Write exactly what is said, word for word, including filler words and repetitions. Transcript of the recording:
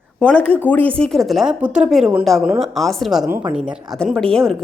உனக்கு கூடிய சீக்கிரத்தில் புத்திர பேர் உண்டாகணும்னு ஆசீர்வாதமும் பண்ணினார். அதன்படியே அவருக்கு.